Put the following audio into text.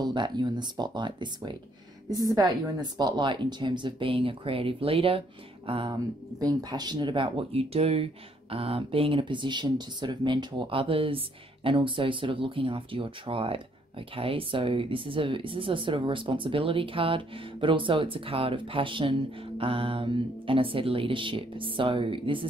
All about you in the spotlight this week. This is about you in the spotlight in terms of being a creative leader, being passionate about what you do, being in a position to sort of mentor others, and also sort of looking after your tribe. Okay, so this is a sort of a responsibility card, but also it's a card of passion, and I said leadership. So this is